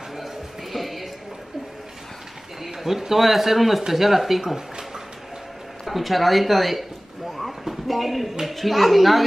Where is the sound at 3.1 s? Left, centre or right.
Centre.